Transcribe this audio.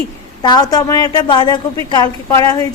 তাও তো আমার একটা বাঁধাকপি কালকে করা হয়েছে।